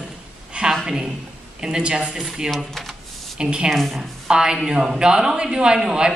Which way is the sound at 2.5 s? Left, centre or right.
Centre.